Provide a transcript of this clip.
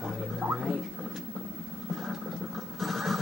Right?